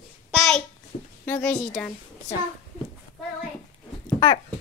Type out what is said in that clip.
Bye. No, Gracie's done. So. No. Go away. All right.